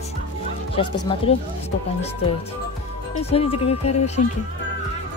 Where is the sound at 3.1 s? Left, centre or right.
Centre.